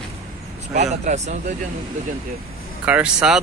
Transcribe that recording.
Os quatro da tração da dianteira. Carçado.